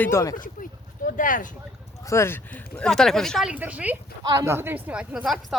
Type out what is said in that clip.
Домик. Хто держить? Слышь, Виталик, подожди. Виталик, держи, а мы будем снимать. Назар.